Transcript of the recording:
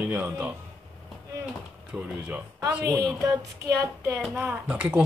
にね、あんた。うん。恐竜じゃ。アミと付き合ってない。な、結婚。